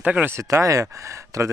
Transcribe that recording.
Також розцвітає.